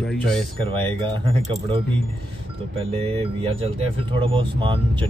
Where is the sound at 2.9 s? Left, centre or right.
Centre.